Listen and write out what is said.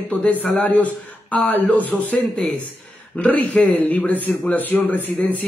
De salarios a los docentes. Rige libre circulación, residencia.